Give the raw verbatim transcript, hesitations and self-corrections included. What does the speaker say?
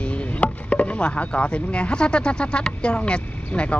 Nếu mà hở cọ thì nó nghe hách hách hách hách hách hách chứ không nghe này. Còn.